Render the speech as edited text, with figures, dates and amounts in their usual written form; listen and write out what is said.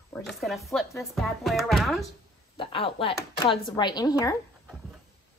We're just gonna flip this bad boy around. The outlet plugs right in here.